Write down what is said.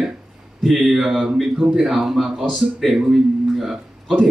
Thì mình không thể nào mà có sức để mà mình có thể.